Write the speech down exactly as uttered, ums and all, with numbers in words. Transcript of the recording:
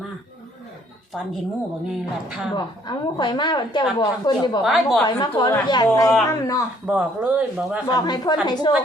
มา ฝันเห็นงูบ่ไงลัดทาง บอกเอาหมู่ข่อยมาเจ้าบอกเพิ่นจะบอกว่าหมู่ข่อยมาขออนุญาตใส่ถ้ำเนาะ บอกเลยบอกว่า บอกให้เพิ่นให้โชค